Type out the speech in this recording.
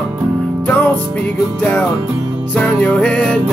Don't speak of doubt, turn your head.